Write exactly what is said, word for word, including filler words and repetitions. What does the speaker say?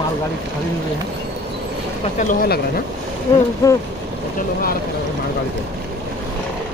मालगाड़ी खड़ी हुई है, कच्चा लोहा लग रहा है ना, कच्चा लोहा आ रहा है मालगाड़ी पे।